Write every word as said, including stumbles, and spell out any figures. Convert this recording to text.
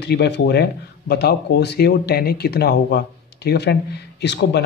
Three by four है, बताओ कोस ए और टेन ए कितना होगा। ठीक है फ्रेंड, इसको बना।